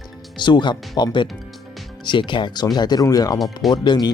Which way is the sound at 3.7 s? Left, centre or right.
Left.